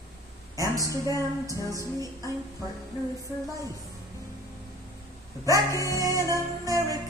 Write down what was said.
Amsterdam tells me I'm partner for life. But back in America.